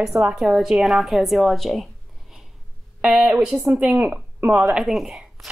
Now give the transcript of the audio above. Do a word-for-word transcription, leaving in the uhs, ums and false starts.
Coastal archaeology and archaeozoology, uh, which is something more that I think.